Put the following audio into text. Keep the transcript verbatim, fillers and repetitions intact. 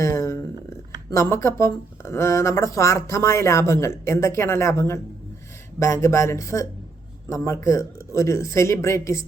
നമുക്കപ്പം നമ്മുടെ സ്വാർത്ഥമായ ലാഭങ്ങൾ എന്തൊക്കെയാണ്? ആ ലാഭങ്ങൾ ബാങ്ക് ബാലൻസ്, നമ്മൾക്ക് ഒരു സെലിബ്രിറ്റി.